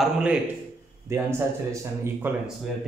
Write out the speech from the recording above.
Formulate the unsaturation equivalents. We are